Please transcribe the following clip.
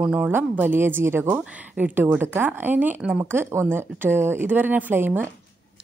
സ്പൂണോളം വലിയ ജീരകവും ഇട്ട് കൊടുക്കുക. ഇനി നമുക്ക് ഒന്ന് ഇതുവരെ ഞാൻ ഫ്ലെയിം